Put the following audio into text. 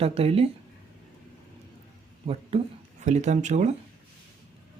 ಎಷ್ಟಾಗ್ತವೆ ಇಲ್ಲಿ ಒಟ್ಟು ಫಲಿತಾಂಶಗಳು?